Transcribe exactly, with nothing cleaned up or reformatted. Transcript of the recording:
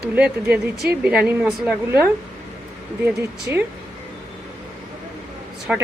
তুলে এতে দিয়ে দিচ্ছি বিরিয়ানি মশলাগুলো দিয়ে দিচ্ছি।